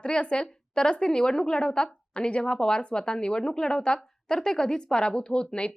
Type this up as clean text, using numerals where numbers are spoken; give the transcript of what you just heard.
असेल तरच ते निवडणूक लढवतात आणि जेव्हा पवार स्वतः निवडणूक लढवतात तर ते कधीच पराभूत होत नाहीत.